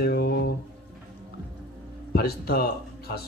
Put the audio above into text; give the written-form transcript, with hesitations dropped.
바리스타 가수.